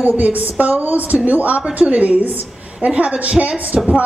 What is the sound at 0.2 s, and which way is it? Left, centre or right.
A woman's voice, right.